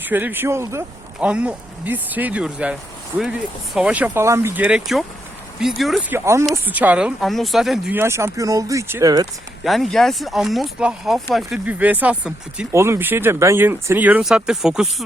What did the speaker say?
Şöyle bir şey oldu. Biz şey diyoruz yani. Böyle bir savaşa falan bir gerek yok. Biz diyoruz ki Annos'u çağıralım. Annos zaten dünya şampiyonu olduğu için. Evet. Yani gelsin Annos'la Half-Life'de bir vs atsın Putin. Oğlum bir şey diyeceğim. Ben seni yarım saattir fokussuz.